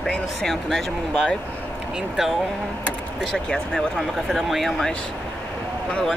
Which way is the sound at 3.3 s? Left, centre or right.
Centre.